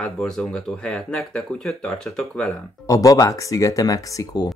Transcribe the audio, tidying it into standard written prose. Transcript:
Hátborzongató helyet nektek, úgyhogy tartsatok velem! A Babák szigete, Mexikó.